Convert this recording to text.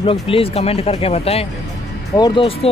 लोग please comment करके बताएं। और दोस्तों।